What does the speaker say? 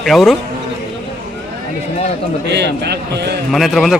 ಯಾವರು? ಮನೆ ಹತ್ರ ಬಂದರೆ.